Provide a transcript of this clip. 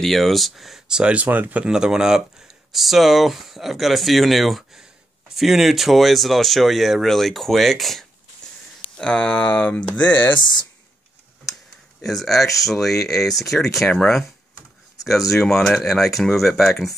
Videos, so I just wanted to put another one up. So I've got a few new toys that I'll show you really quick. This is actually a security camera. It's got zoom on it, and I can move it back and